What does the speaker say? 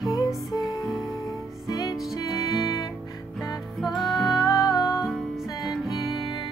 He sees each tear that falls and hears.